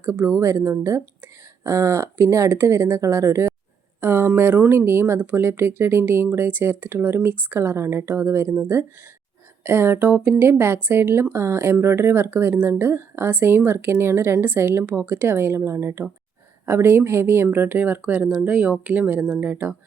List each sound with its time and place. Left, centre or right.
0.0 s speech: right
4.0 s a sound: right
4.4 s speech: right
9.6 s speech: right